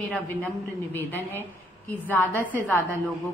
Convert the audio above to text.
मेरा विनम्र निवेदन है कि ज़्यादा से ज़्यादा लोगों।